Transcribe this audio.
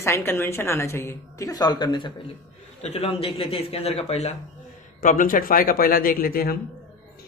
Sign convention आना चाहिए, ठीक है, सॉल्व करने से पहले। तो चलो हम देख लेते हैं इसके अंदर का पहला प्रॉब्लम सेट 5 का पहला देख लेते हैं हम।